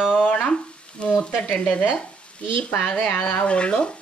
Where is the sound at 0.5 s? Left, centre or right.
Left.